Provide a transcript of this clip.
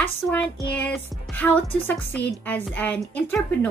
Last one is how to succeed as an entrepreneur.